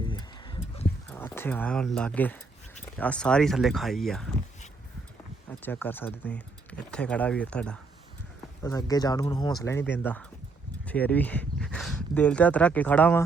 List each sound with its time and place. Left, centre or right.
0.0 s a sound: centre
3.0 s speech: centre
5.5 s speech: centre